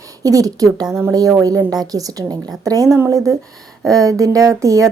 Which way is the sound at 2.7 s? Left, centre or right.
Right.